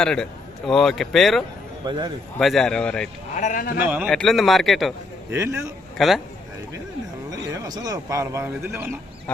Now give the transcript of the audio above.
Okay, పేరు? బజారు. Bazar, right. ఎట్లుంది మార్కెట్? ఏం లేదు. కదా. అయిపోయింది. ఏం అసలు పాల భాగం ఎదురులేమన్నా.